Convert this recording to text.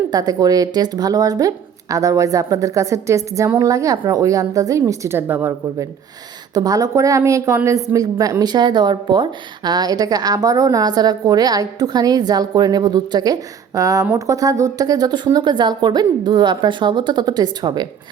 তাতে করে টেস্ট ভালো আসবে। আদারওয়াইজ আপনাদের কাছে টেস্ট যেমন লাগে আপনারা ওই আন্দাজেই মিষ্টিটা ব্যবহার করবেন। তো ভালো করে আমি এই কনডেন্স মিল্ক মিশিয়ে দেওয়ার পর এটাকে আবারও নাড়াচাড়া করে আরেকটুখানি জাল করে নেব দুধটাকে। মোট কথা দুধটাকে যত সুন্দর করে জাল করবেন আপনার শরবতটা তত টেস্ট হবে।